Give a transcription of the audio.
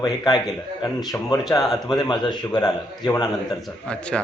हे काय केलं, कारण 100च्या आतमध्ये माझं शुगर आलं जेवणानंतरचं. अच्छा.